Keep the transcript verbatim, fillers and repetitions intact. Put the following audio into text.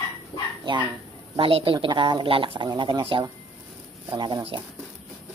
Yan. Bale, ito yung pinaka naglalak sa kanya. Na ganyan siya. Oh. So, na ganun siya.